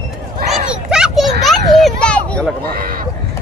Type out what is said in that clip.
Daddy, fucking get him, Daddy. يلا يا جماعة.